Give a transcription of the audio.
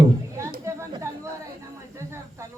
यात ते पण तलवार आहे ना, म्हणजे.